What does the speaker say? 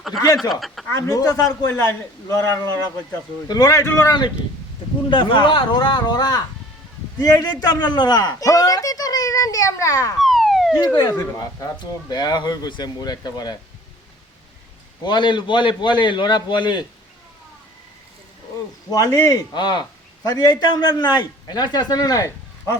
এইটো কি আনছ? আপনি তো স্যার কইলেন লড়া লড়া করতেছ। তো ল'ৰা, এইটো ল'ৰা নেকি? কোনটা স্যার? লৰা ৰৰা ৰৰা। এইটাই তো আপনার লড়া। এইটাতে তো রান্দি আমরা। কি কৈ আছে? মাথাটো বেয়া হৈ গৈছে মোৰ একেবাৰে। পোৱালি পোৱালি পোৱালি, ল'ৰা পোৱালি। পোৱালি? অ। স্যার, এইটা আমরা নাই। NRC আছে নে নাই? হ্যাঁ।